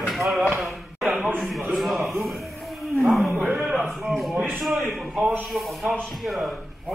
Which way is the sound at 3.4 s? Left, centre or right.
Centre.